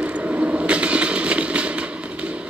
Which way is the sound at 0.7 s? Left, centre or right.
Right.